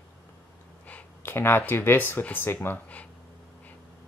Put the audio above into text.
Cannot do this with the Sigma.